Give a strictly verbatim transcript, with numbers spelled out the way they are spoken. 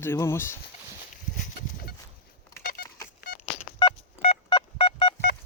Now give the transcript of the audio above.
Дивимось.